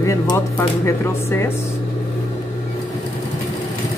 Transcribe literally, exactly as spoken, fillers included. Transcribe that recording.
Tá vendo? Volta, faz o retrocesso.